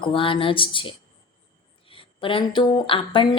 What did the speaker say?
ભગવાન જ છે, પરંતુ આપણને.